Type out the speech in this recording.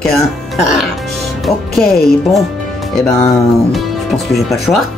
Hein. Ok, bon. Eh ben, je pense que j'ai pas le choix.